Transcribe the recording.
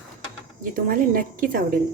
जी तुम्हाला नक्कीच आवडेल.